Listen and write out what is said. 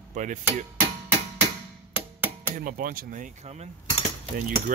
But if you hit them a bunch and they ain't coming, then you